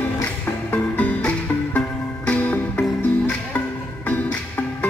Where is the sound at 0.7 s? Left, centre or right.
Left.